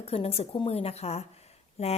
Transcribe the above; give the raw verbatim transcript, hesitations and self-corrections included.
คือหนังสือคู่มือนะคะ และ